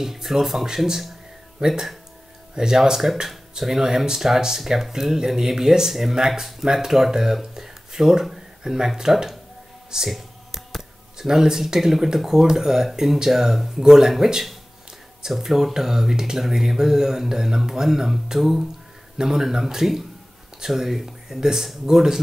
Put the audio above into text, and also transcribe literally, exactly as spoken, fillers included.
Floor functions with uh, JavaScript. So we know M starts capital and A B S, M max math dot uh, floor and math dot ceil. So now let's take a look at the code uh, in uh, Go language. So float, uh, we declare variable and uh, num one, num two, num one and num three. So this Go does